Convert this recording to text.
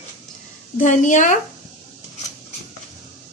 धनिया।